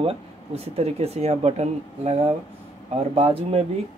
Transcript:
हुआ, उसी तरीके से यहाँ बटन लगा हुआ और बाजू में भी।